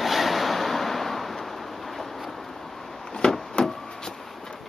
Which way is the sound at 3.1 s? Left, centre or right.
Left.